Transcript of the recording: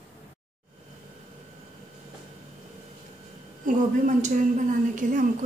गोभी मंचूरियन बनाने के लिए हमको।